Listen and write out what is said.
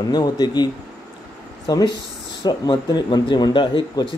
म्हणणे होते की संमिश्र मंत्रिमंडळ हे क्वचित.